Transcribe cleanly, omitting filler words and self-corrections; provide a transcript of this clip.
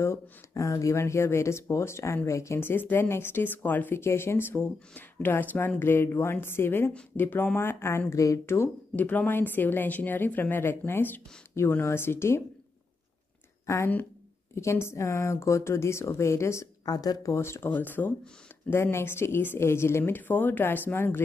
Given here various posts and vacancies. Then next is qualifications for draftsman grade 1 civil, diploma and grade 2, diploma in civil engineering from a recognized university. And you can go through these various other posts also. Then next is age limit for draftsman.